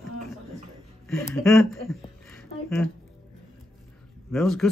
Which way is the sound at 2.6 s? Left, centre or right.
Centre.